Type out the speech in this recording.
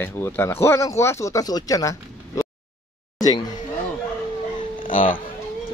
Eh, puta na. Kuha ng kuha, suotan suot yan ha. Jing. Oh.